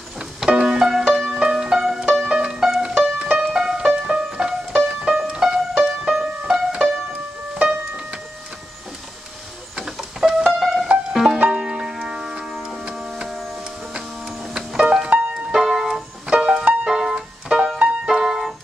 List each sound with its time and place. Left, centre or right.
0.2 s music: centre
2.0 s music: right
9.8 s printer: centre
10.6 s music: centre
11.3 s music: centre
13.9 s printer: centre
15.0 s music: right
15.5 s music: centre
18.2 s keyboard: centre